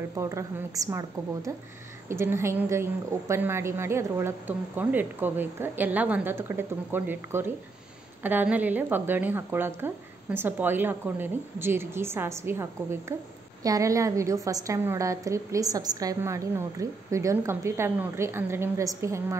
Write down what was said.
Powder mix ಮಾಡ್ಕೋಬೋದು. ಇದನ್ನು ಹಿಂಗೆ ಹಿಂಗೆ ಓಪನ್ ಮಾಡಿ ಮಾಡಿ ಅದ್ರೊಳಗೆ ತುಂಬ್ಕೊಂಡು ಇಟ್ಕೋಬೇಕು. ಎಲ್ಲ ಒಂದತ್ತು ಕಡೆ ತುಂಬ್ಕೊಂಡು ಇಟ್ಕೋರಿ. ಅದಾದಮೇಲೆ ಇಲ್ಲಿ ಒಗ್ಗರಣೆ ಹಾಕ್ಕೊಳಕ್ಕೆ ಒಂದು ಸ್ವಲ್ಪ ಆಯಿಲ್ ಹಾಕ್ಕೊಂಡೀನಿ. ಜೀರಿಗೆ, ಸಾಸ್ವೆ ಹಾಕ್ಕೋಬೇಕು. ಯಾರೆಲ್ಲ ಆ video first time ನೋಡತ್ರಿ, please subscribe ಮಾಡಿ ನೋಡಿರಿ. ವಿಡಿಯೋನ ಕಂಪ್ಲೀಟಾಗಿ ನೋಡಿರಿ, ಅಂದ್ರೆ ನಿಮ್ಮ ರೆಸಿಪಿ ಹೆಂಗೆ.